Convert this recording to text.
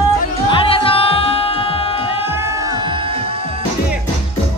ありがとう。